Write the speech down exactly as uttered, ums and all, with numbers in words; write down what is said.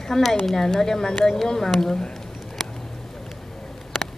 Déjame adivinar, no le mandó ni un mango.